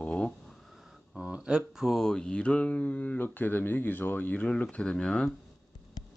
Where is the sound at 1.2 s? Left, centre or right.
Centre.